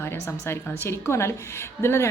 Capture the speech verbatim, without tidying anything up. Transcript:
കാര്യം സംസാരിക്കുന്നത്. ശരിക്കും പറഞ്ഞാൽ ഇതിലുള്ള.